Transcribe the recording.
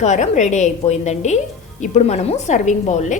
కారం రెడీ అయిపోయిందండి. ఇప్పుడు మనము సర్వింగ్ బౌల్లో.